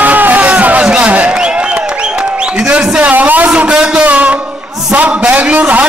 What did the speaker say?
पहले समझना है। इधर से आवाज उठे तो सब बेंगलुरु हर।